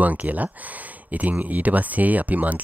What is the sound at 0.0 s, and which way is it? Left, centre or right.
Speech, right.